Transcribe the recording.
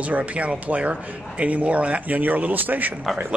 Or a piano player anymore on your little station. All right.